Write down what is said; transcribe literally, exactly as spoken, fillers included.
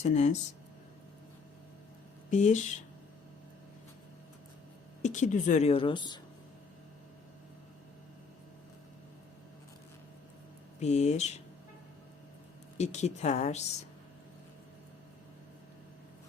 Bir, iki düz örüyoruz. Bir, iki ters.